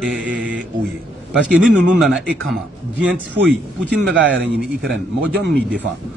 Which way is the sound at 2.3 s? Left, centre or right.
Centre.